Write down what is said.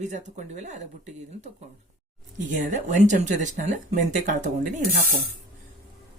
ಬೀಜ ತಗೊಂಡಿವಲ್ಲ, ಅದ ಬುಟ್ಟಿಗೆ ಇದನ್ನು ತಕೊಂಡು. ಈಗೇನದ, 1 ಚಮಚದಷ್ಟು ನಾನು ಮೆಂತೆ ಕಾಳು ತೊಗೊಂಡಿನಿ, ಇದನ್ನ ಹಾಕೊಂಡು.